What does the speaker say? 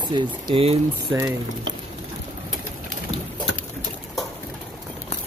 This is insane.